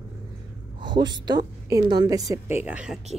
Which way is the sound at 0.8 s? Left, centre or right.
Centre.